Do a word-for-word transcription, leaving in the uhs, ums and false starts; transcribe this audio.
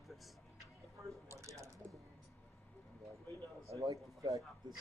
The first one, yeah. I like, I like the fact that this.